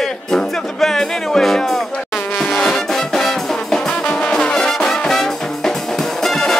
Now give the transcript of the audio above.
Tip the band anyway, y'all.